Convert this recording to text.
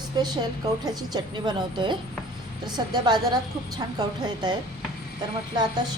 Special कवठ्याची चटणी बनवतो आहे. तर सध्या बाजारात खूप छान कवठं येत आहेत, तर म्हटलं आता.